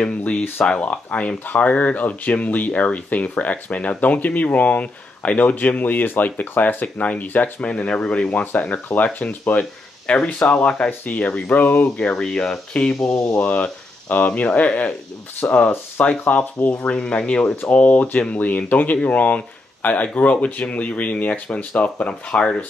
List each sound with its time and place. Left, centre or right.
0.2 s speech: left
7.6 s speech: left
8.5 s speech: left
12.1 s speech: centre
13.3 s speech: left
17.6 s speech: left